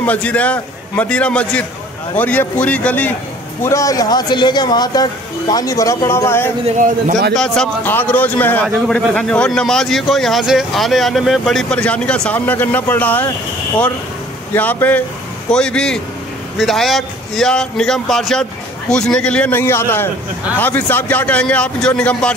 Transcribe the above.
मस्जिद है मदीना मस्जिद, और ये पूरी गली पूरा यहाँ से लेके वहाँ तक पानी भरा पड़ा हुआ है। जनता सब आक्रोश में है और नमाजी को यहाँ से आने आने में बड़ी परेशानी का सामना करना पड़ रहा है। और यहाँ पे कोई भी विधायक या निगम पार्षद पूछने के लिए नहीं आता है। हाफिज साहब क्या कहेंगे आप जो निगम पार्षद?